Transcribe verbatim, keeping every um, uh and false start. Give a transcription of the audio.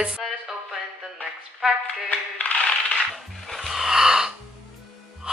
Let us open the next package.